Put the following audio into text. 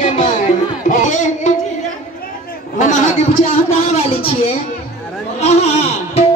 हम अहाँके पूछे, अहाँ कहाँ वाली छियै? अहाँ।